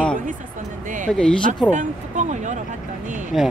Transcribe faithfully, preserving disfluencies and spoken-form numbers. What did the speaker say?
했었었는데 그러니까 이십 퍼센트. 막상 뚜껑을 열어봤더니 예.